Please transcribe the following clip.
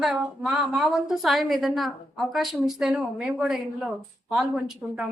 మా వంతు సాయం ఏదన్నా అవకాశం ఇస్తేను మేము కూడా ఇందులో పాల్పంచుకుంటాము.